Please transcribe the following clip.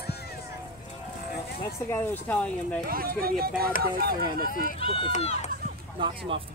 Well, that's the guy that was telling him that it's going to be a bad day for him if he knocks him off the